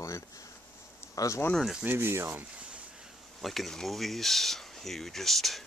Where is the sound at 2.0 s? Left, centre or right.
Right.